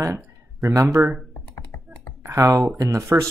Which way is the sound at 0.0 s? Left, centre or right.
Right.